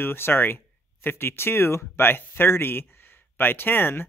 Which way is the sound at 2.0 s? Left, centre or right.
Left.